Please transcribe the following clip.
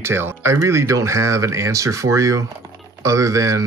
I really don't have an answer for you other than